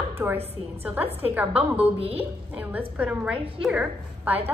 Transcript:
Outdoor scene. So let's take our bumblebee and let's put him right here by the